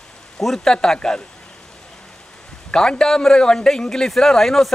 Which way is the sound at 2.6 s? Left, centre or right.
Centre.